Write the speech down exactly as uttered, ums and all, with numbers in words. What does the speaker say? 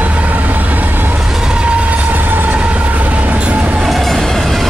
(no speech)